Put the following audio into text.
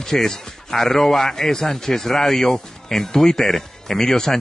Sánchez, @eSánchezRadio en Twitter, Emilio Sánchez.